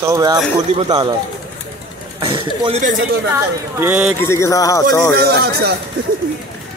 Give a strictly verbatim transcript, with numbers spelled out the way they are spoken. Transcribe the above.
तो आप खुद ही बताना। ये किसी के साथ हादसा हो गया। हादसा।